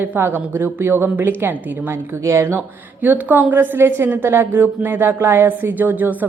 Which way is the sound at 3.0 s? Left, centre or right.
Right.